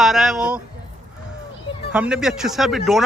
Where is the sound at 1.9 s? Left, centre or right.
Centre.